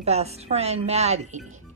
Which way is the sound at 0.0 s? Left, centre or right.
Centre.